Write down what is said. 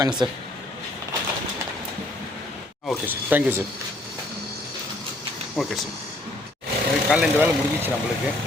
Thanks sir. Okay sir, thank you sir. Okay sir. காலையில் இந்த வேலை முடிஞ்சிச்சு நம்மளுக்கு.